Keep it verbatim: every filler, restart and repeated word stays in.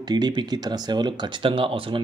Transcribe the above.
టీడీపీకి తన సేవలు ఖచ్చితంగా అవసరమని.